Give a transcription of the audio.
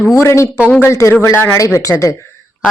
ஊரணி பொங்கல் திருவிழா நடைபெற்றது.